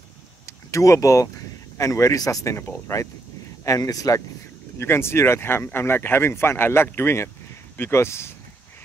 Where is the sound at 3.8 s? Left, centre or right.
Left.